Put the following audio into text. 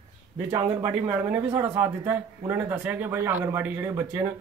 बिच anganwadi madam ने B साढ़ा साथ दित्ता ऐ। उ'नें दस्सेआ कि भाई आंगनबाड़ी जेह्ड़े बच्चे न।